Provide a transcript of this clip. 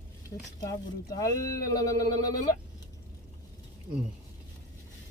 Está brutal.